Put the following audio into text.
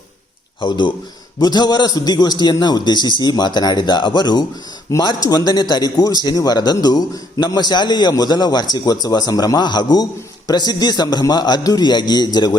ಹೌದು, ಬುಧವಾರ ಸುದ್ದಿಗೋಷ್ಠಿಯನ್ನ ಉದ್ದೇಶಿಸಿ ಮಾತನಾಡಿದ ಅವರು, ಮಾರ್ಚ್ 1ನೇ ತಾರೀಕು ಶನಿವಾರದಂದು ನಮ್ಮ ಶಾಲೆಯ ಮೊದಲ ವಾರ್ಷಿಕೋತ್ಸವ ಸಂಭ್ರಮ ಹಾಗೂ ಪ್ರಸಿದ್ಧಿ ಸಂಭ್ರಮ ಅದ್ದೂರಿಯಾಗಿ ಜರುಗಲಿದೆ.